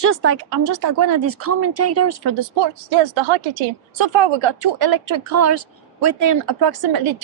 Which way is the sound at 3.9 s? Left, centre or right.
Right.